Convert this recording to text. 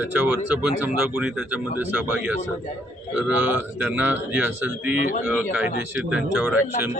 त्याच्यावरचं पण समजा कोणी त्याच्यामध्ये सहभागी असेल तर त्यांना जी असेल ती कायदेशीर त्यांच्यावर ॲक्शन.